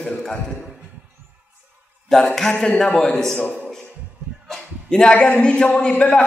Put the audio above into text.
فی القتل. در قتل نباید اسراف باشه. یعنی اگر می‌توانی.